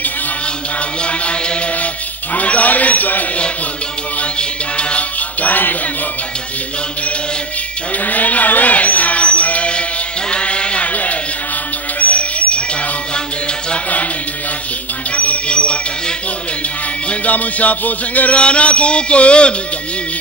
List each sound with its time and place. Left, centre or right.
1.0 s mantra: left
2.3 s music: left
4.2 s a sound: left
5.4 s music: left
8.0 s music: left
10.3 s a sound: left
12.0 s bird: left
15.1 s music: left
17.1 s music: left
18.4 s a sound: left